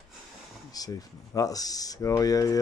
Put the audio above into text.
Safe. That's, oh yeah.